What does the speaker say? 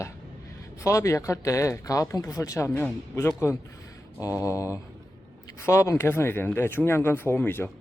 수압이 약할 때 가압 펌프 설치하면 무조건 수압은 개선이 되는데 중요한 건 소음이죠.